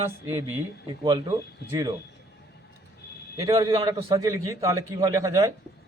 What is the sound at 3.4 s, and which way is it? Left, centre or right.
A man's voice, centre.